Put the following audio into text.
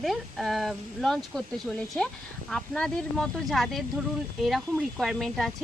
Launch করতে চলেছে। আপনাদের মতো যাদের ধরুন এরকম রিকোয়ারমেন্ট আছে।